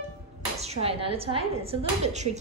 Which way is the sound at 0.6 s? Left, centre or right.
Centre.